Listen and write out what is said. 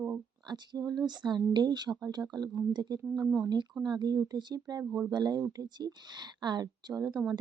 আজকে হলো সানডে, সকাল সকাল ঘুম থেকে আমি অনেকক্ষণ আগেই উঠেছি, প্রায় ভোরবেলায় উঠেছি। আর চলো তোমাদের।